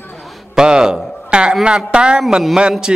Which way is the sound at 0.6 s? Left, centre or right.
Centre.